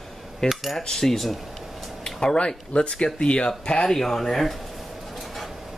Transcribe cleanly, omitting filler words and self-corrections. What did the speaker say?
It's hatch season. All right, let's get the patty on there.